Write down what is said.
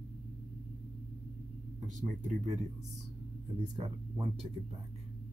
I just made 3 videos. At least got one ticket back.